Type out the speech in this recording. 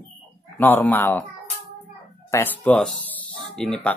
Normal. Tes bos. Ini Pak.